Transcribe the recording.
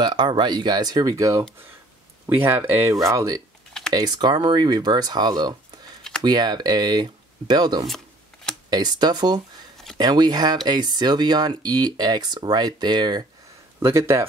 But alright, you guys, here we go. We have a Rowlet, a Skarmory Reverse Holo. We have a Beldum, a Stufful, and we have a Sylveon EX right there. Look at that.